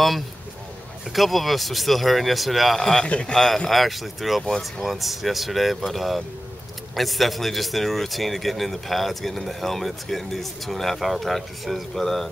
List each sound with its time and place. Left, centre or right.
1.1 s speech: centre
2.8 s a man's voice: centre
3.1 s a man's voice: left
3.3 s speech: centre